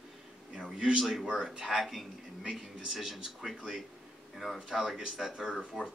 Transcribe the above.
You know, usually we're attacking and making decisions quickly. You know, if Tyler gets that third or fourth